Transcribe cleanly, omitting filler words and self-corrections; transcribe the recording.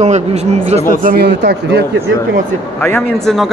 Jakbyś mógł zostać zamieniony, tak, wielkie, wielkie emocje. A ja między nogami.